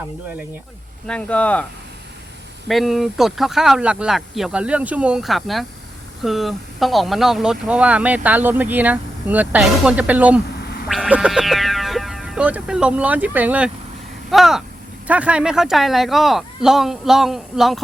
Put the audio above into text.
ำด้วยอะไรเงี้ย นั่นก็ เป็นกฎคร่าวๆหลัก ๆ เกี่ยวกับเรื่องชั่วโมงขับนะ คือต้องออกมานอกรถเพราะว่าไม่ตาร์ทรถเมื่อกี้นะเหงื่อแตกทุกคนจะเป็นลม โอ้จะเป็นลมร้อนที่เป่งเลย ก็ถ้าใครไม่เข้าใจอะไรก็ลอง